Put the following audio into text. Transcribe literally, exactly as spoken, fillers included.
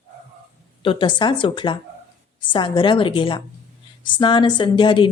तो तसाच उठला, सागरावर गेला. स्नान संध्यादी.